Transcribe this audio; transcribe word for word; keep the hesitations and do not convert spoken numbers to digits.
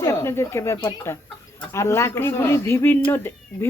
আপনাদেরকে ব্যাপারটা। আর লাকড়িগুলি বিভিন্ন।